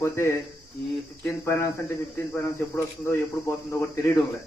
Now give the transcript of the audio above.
పోతే ఈ 15th finance అంటే 15th finance ఎప్పుడు వస్తుందో ఎప్పుడు పోతుందో కూడా తెలియడం లే.